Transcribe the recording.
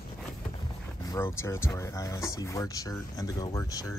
Rogue Territory INC work shirt, Indigo work shirt.